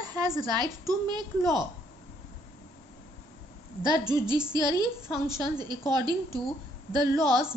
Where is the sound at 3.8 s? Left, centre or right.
Centre.